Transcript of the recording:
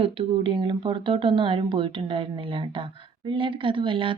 ഒത്തുകൂടിയെങ്കിലും പുറത്തോട്ടൊന്നും ആരും പോയിട്ടുണ്ടായിരുന്നില്ല കേട്ടോ. പിള്ളേർക്കത് വല്ലാത്ത.